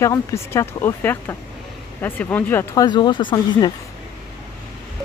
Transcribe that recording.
40 plus 4 offertes. Là, c'est vendu à 3,79 €.